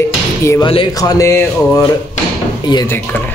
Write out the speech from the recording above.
ये वाले खाने और ये चेक करें।